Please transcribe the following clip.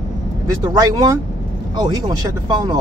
If it's the right one, oh, he gonna shut the phone off.